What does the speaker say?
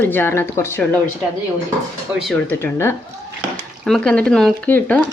ഒരു ജാറിനകത്ത് കുറച്ച് വെള്ളം ഒഴിച്ചിട്ട് അത് ഒഴിച്ചു കൊടുത്തിട്ടുണ്ട്. നമുക്ക് എന്നിട്ട് നോക്കിയിട്ട്.